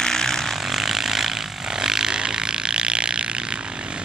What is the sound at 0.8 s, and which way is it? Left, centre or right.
Vehicle, centre.